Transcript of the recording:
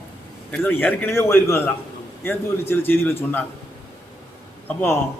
எடுத்தாலும் ஏற்கனவே போயிருக்கோம். அதெல்லாம் நேற்று ஒரு சில செய்திகளை சொன்னாங்க. அப்போ.